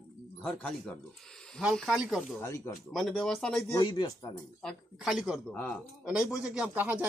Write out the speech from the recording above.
घर खाली कर दो। घर खाली कर दो। खाली कर दो। माने व्यवस्था नहीं दिए, कोई व्यवस्था नहीं, खाली कर दो। हाँ। नहीं बोले कि हम कहाँ जाए।